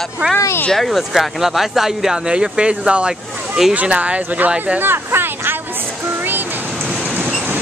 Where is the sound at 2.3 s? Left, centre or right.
Centre.